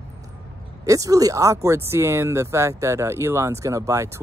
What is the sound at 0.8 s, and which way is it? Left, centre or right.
Speech, centre.